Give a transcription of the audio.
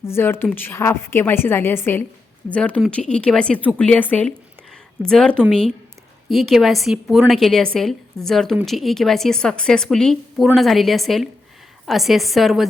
जर तुमची half KYC झाली असेल, जर तुमची eKYC चुकली असेल, जर तुम्ही eKYC पूर्ण केली असेल, जर तुमची eKYC successfully पूर्ण झालेली असेल, असे सर्व.